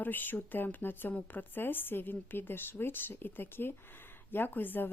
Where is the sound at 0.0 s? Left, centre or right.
Left.